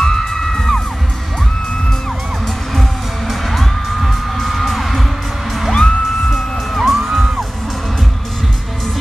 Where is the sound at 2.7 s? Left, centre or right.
Centre.